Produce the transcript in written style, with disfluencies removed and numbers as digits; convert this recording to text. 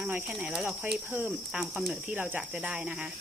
น้อยแค่ไหนแล้วเราค่อยเพิ่มตามความเหนียวที่เราอยากจะได้นะคะ